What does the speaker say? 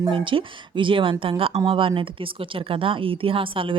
నిర్మించి విజయవంతంగా అమ్మవారిని అయితే తీసుకొచ్చారు కదా. ఈ ఇతిహాసాలు.